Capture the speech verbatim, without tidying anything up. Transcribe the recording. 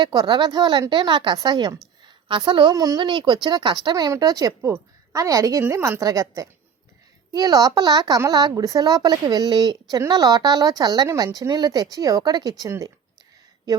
కుర్రవెధవలంటే నాకు అసహ్యం. అసలు ముందు నీకొచ్చిన కష్టమేమిటో చెప్పు అని అడిగింది మంత్రగత్తె. ఈ లోపల కమల గుడిసె లోపలికి వెళ్ళి చిన్న లోటాలో చల్లని మంచినీళ్లు తెచ్చి యువకుడికిచ్చింది.